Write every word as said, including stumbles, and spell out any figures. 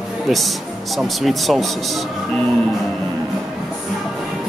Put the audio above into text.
With some sweet sauces. Mm.